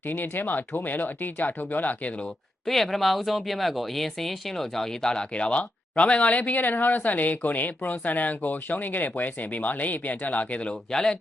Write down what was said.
ဒီနှစ်ထဲမှာထိုးမယ်လို့အတိအကျထုတ်ပြောလာခဲ့သလိုသူ့ရဲ့ပထမဦးဆုံးပစ်မှတ်ကိုအရင်စာရင်းရှင်းလိုကြောင်းရေးသားလာခဲ့တာပါ။ရာမန်ကလည်းပြီးခဲ့တဲ့2024ခုနှစ်ပရွန်ဆန်နန်ကိုရှုံးနိမ့်ခဲ့တဲ့ပွဲစဉ်ပြီးမှလက်ရည်ပြန်တက်လာခဲ့သလိုရလက်